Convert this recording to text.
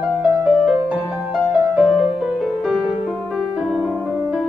(no speech)